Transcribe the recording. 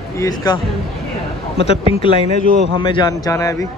ये इसका मतलब पिंक लाइन है जो हमें जाना है अभी।